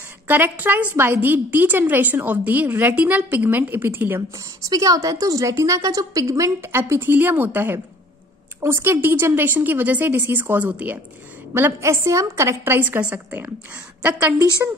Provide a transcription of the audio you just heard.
Characterized by the degeneration of the retinal pigment epithelium. इसमें क्या होता है, तो रेटिना का जो पिगमेंट एपिथेलियम होता है उसके डीजनरेशन की वजह से डिसीज कॉज होती है, मतलब ऐसे हम करेक्टराइज कर सकते हैं। The condition.